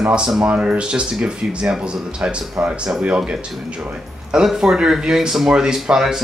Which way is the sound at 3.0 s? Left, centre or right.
Right.